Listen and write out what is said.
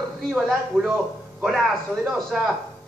Arriba el ángulo, golazo de Loza.